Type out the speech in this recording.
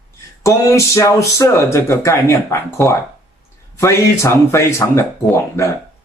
供销社这个概念板块非常非常的广的。